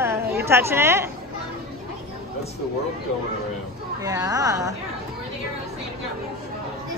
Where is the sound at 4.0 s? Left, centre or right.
Centre.